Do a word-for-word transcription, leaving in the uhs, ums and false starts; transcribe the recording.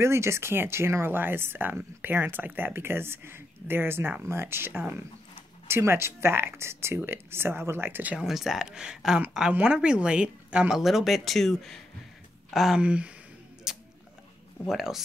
Really just can't generalize um, parents like that because there is not much, um, too much fact to it. So I would like to challenge that. Um, I wanna relate, um, a little bit to, um, what else?